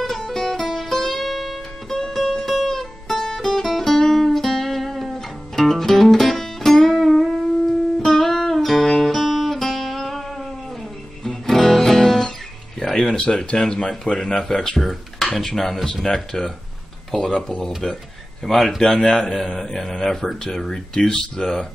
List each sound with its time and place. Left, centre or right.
0.0 s music: centre
13.5 s a man's voice: centre
17.8 s a man's voice: centre
18.4 s a man's voice: centre